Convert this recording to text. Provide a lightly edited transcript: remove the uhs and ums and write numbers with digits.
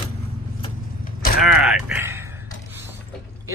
All right.